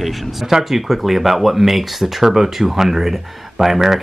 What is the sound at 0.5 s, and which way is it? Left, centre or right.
Speech, centre.